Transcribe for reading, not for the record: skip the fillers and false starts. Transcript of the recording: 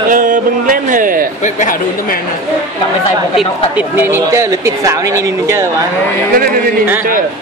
เออ มึงเล่นเถอะ ไปหาดูอุลตร้าแมนนะ กลับไปใส่หมวกกันน็อกตัด ติดนินเจอร์หรือติดสาวในนินเจอร์วะ นี่นี่นี่เจอ